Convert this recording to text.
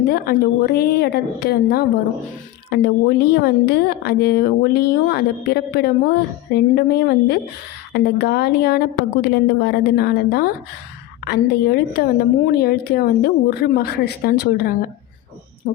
அந்த ஒரே இடத்துலேருந்து தான் வரும். அந்த ஒலியை வந்து அது ஒலியும் அந்த பிறப்பிடமும் ரெண்டுமே வந்து அந்த காலியான பகுதியிலேருந்து வரதுனால தான் அந்த எழுத்தை அந்த மூணு எழுத்தையும் வந்து ஒரு மஹ்ரஜ் தான் சொல்கிறாங்க.